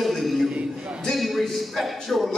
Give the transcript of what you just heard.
You, didn't respect your